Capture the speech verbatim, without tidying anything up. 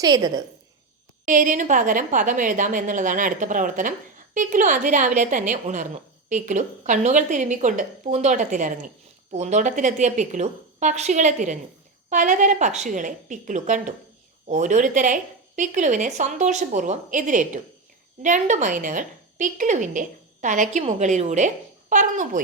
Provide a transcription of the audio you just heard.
ചെയ്തത്. പേരിനു പകരം പദം എഴുതാം എന്നുള്ളതാണ് അടുത്ത പ്രവർത്തനം. പിക്ലു അതിരാവിലെ തന്നെ ഉണർന്നു. പിക്ലു കണ്ണുകൾ തിരുമ്മിക്കൊണ്ട് പൂന്തോട്ടത്തിലിറങ്ങി. പൂന്തോട്ടത്തിലെത്തിയ പിക്ലു പക്ഷികളെ തിരഞ്ഞു. പലതരം പക്ഷികളെ പിക്ലു കണ്ടു. ഓരോരുത്തരായി പിക്ലുവിനെ സന്തോഷപൂർവ്വം എതിരേറ്റു. രണ്ടു മൈനകൾ പിക്ലുവിന്റെ തലയ്ക്ക് മുകളിലൂടെ പറന്നുപോയി.